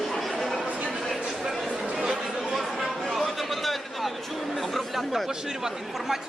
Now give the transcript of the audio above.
Обробляти та поширювати інформацію.